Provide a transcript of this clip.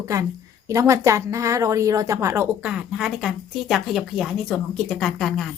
กันพี่น้องวันจันทร์นะคะรอดีรอจังหวะรอโอกาสนะคะ ในการที่จะขยับขยายในส่วนของกิจการการงาน